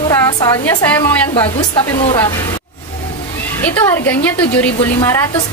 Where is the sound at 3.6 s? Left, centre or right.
Centre.